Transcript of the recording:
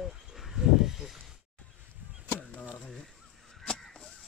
വെള്ളം.